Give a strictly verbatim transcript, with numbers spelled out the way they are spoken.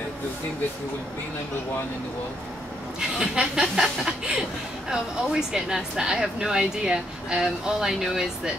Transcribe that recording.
Do you think that you will be number one in the world? I'm always getting asked that. I have no idea. Um, all I know is that.